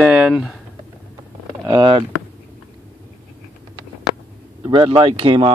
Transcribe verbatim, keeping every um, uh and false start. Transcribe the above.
And uh, the red light came on.